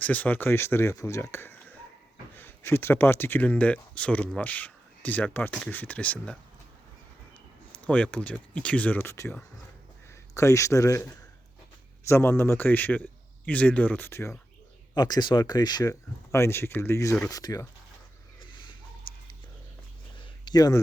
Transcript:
Aksesuar kayışları yapılacak. Filtre partikülünde sorun var. Dizel partikül filtresinde. O yapılacak. 200 euro tutuyor. Kayışları, zamanlama kayışı 150 euro tutuyor. Aksesuar kayışı aynı şekilde 100 euro tutuyor. Yağını